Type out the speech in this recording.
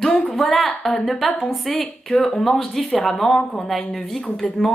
Donc voilà, ne pas penser qu'on mange différemment, qu'on a une vie complètement